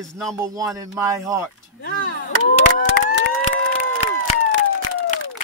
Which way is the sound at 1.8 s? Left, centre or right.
Left.